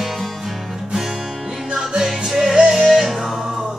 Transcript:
Nim nadejdzie noc.